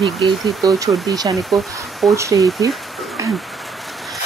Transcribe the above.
भीग गई थी, तो छोटी ईशानी को पोंछ रही थी।